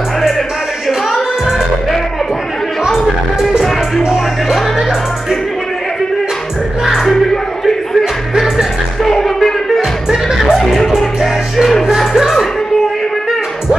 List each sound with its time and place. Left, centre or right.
0.8 s music: centre
2.8 s music: centre
7.0 s music: centre
9.0 s music: centre
9.8 s music: centre
10.5 s music: centre